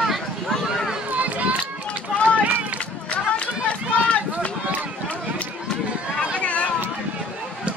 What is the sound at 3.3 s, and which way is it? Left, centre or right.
Run, left.